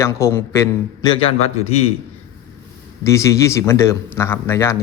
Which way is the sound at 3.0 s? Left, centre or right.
Centre.